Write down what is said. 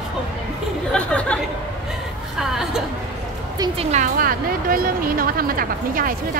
ชมเต็มที่เลย ค่ะ จริงๆแล้วอ่ะด้วยเรื่องนี้เนาะทำมาจากแบบนิยายชื่อดัง